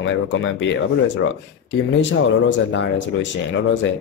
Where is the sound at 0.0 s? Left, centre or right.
Left.